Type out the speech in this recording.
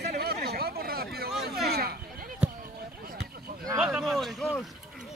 Vamos rápido, Gonza.